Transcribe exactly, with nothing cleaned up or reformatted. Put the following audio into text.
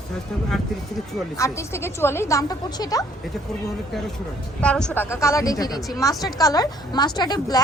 Size থাকবে আটত্রিশ থেকে চুয়াল্লিশ। আটত্রিশ থেকে চুয়াল্লিশ। দামটা পড়ছে এটা? এটা পড়বে হলো তেরোশো টাকা। তেরোশো টাকা। কালার দেখিয়ে দিচ্ছি, মাস্টার্ড কালার, মাস্টার্ডে ব্ল্যাক।